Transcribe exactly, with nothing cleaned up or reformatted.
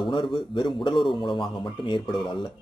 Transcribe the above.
உணர்வு வெறும் உடலுறவு மூலமாக மட்டும் ஏற்படுவது அல்ல.